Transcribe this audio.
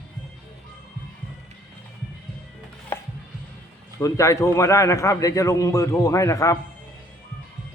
สนใจโทรมาได้นะครับ เดี๋ยวจะลงเบอร์โทรให้นะครับ